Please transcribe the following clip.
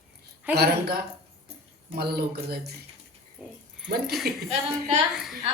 हाय का? कारण का मला लवकर जायचंय म्हण की. कारण का?